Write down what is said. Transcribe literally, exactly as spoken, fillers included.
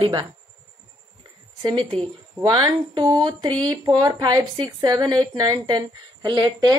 ସେମିତି one two three four five six seven eight nine ten ହେଲେ ten.